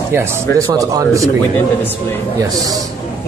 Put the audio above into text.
Yes, this one's on the screen. Within the display. Yes.